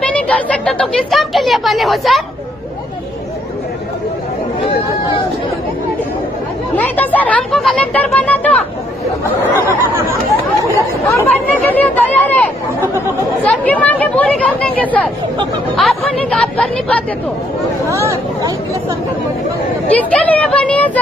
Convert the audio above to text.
नहीं कर सकते तो किस काम के लिए बने हो सर? नहीं तो सर हमको कलेक्टर बना दो, हम बनने के लिए तैयार है, सबकी मांगे पूरी कर देंगे सर। आपको नहीं, आप कर नहीं पाते तो किसके लिए बनी है सर?